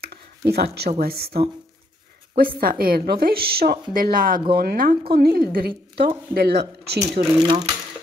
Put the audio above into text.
Mi faccio questo. Questo è il rovescio della gonna con il dritto del cinturino.